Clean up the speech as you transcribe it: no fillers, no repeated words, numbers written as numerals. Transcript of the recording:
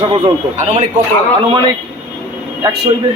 পর্যন্ত। আনুমানিক কত? আনুমানিক 100 হইবে।